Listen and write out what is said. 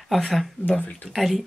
Enfin, bon, allez.